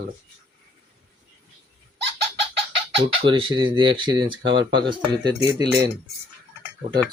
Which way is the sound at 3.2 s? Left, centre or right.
Centre.